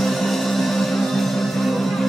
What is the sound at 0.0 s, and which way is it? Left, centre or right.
Music, centre.